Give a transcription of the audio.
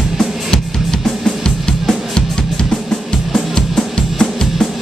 (no speech)